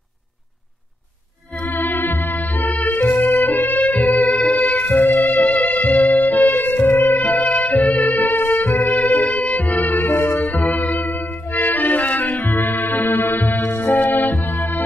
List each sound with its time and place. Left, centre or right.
1.6 s music: left
4.9 s music: left
5.4 s music: left
8.4 s music: left
8.8 s music: left
10.0 s music: left
10.6 s music: left
12.4 s music: left